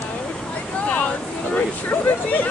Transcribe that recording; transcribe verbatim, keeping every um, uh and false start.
I know. How do I get